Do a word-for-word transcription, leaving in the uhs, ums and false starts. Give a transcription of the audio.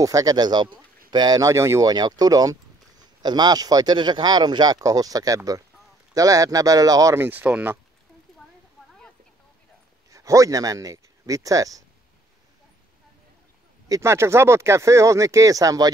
Fekete zab. Be, nagyon jó anyag, tudom. Ez másfajta, de csak három zsákkal hoztak ebből. De lehetne belőle harminc tonna. Hogy nem ennék? Viccelsz? Itt már csak zabot kell főhozni, készen vagy.